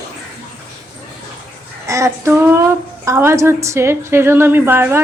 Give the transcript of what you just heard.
এত আওয়াজ হচ্ছে, সেই জন্য আমি বারবার।